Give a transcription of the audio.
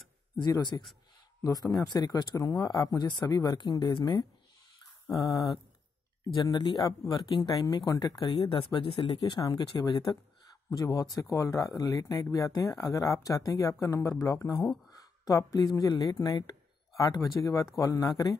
06। दोस्तों, मैं आपसे रिक्वेस्ट करूंगा, आप मुझे सभी वर्किंग डेज़ में जनरली आप वर्किंग टाइम में कांटेक्ट करिए, 10 बजे से लेके शाम के 6 बजे तक। मुझे बहुत से call late night भी आते हैं। अगर आप चाहते हैं कि आपका नंबर ब्लॉक ना हो तो आप प्लीज़ मुझे लेट नाइट 8 बजे के बाद कॉल ना करें।